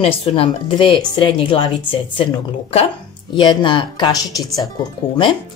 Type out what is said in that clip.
Su nam dve srednje glavice crnog luka, jedna kašičica kurkume.